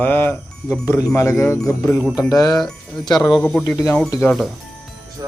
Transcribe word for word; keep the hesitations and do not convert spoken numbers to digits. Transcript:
ഗബ്രിൽ മലക ഗബ്രിൽ കുട്ടന്റെ ചിറകൊക്കെ പൊട്ടിയിട്ട് ഞാൻ ഒട്ടിച്ചാട്ടോ.